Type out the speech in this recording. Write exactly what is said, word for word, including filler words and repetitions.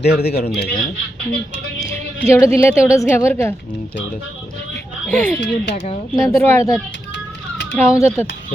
अर्धी अर्धी करून द्यायचे ना? जेवढं दिलं तेवढंच घ्या बरं का. हम्म, तेवढंच. जास्ती घेऊन टाका. नंतर वाढतात, राहून जातात.